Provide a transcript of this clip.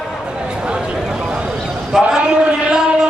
13 జిల్లాల్లో.